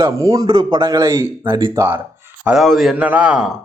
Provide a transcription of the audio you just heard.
3 படங்களை நடித்தார். அதாவது என்னன்னா,